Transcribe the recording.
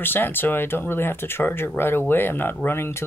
so I don't really have to charge it right away. I'm not running to